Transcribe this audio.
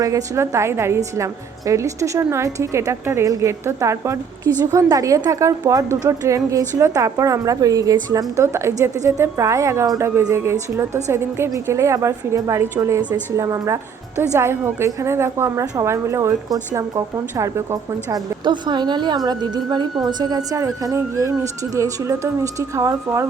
গেছিলো, তাই দাঁড়িয়েছিলাম। রেল স্টেশন নয় ঠিক, এটা একটা রেল গেট। তো তারপর কিছুক্ষণ দাঁড়িয়ে থাকার পর দুটো ট্রেন গিয়েছিল, তারপর আমরা পেরিয়ে গিয়েছিলাম। তো যেতে যেতে প্রায় 11টা বেজে গিয়েছিলো। তো সেদিনকে বিকেলেই আবার ফিরে বাড়ি চলে এসেছিলাম আমরা। তো যাই হোক, এখানে দেখো আমরা সবাই মিলে ওয়েট করছিলাম কখন ছাড়বে কখন ছাড়বে। তো ফাইনালি আমরা দিদির বাড়ি পৌঁছে গেছি, আর এখানে গিয়েই মিষ্টি দিয়েছিল। তো মিষ্টি খাওয়ার পর